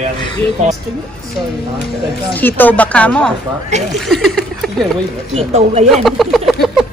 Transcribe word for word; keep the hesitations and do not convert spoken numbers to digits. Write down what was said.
Hito ba kamo? You get a wee bit. Keto ba yan?